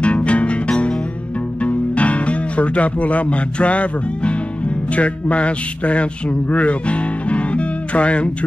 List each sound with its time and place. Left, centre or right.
0.0 s music: left
1.6 s speech: left
4.9 s a sound: left
6.5 s music: left